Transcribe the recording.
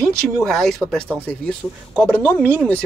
20 mil reais para prestar um serviço, cobra no mínimo esse